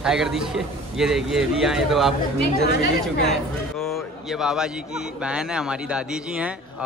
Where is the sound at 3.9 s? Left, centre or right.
Centre.